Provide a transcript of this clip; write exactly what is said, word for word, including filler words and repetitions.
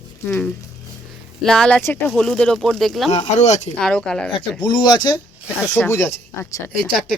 হুম, লাল আছে, একটা হলুদের ওপর দেখলাম। হ্যাঁ, আরো আছে। আরো কালার আছে। একটা ব্লু আছে, একটা আচ্ছা। সবুজ আছে। আচ্ছা। এই চারটে।